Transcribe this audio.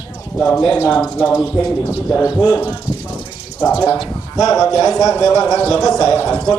เราแนะนำเรามีเทคนิคที่จะไปเพิ่ม ปรับ ถ้าเราจะให้สร้างเนื้อมากนักเราก็ใส่อาหารข้น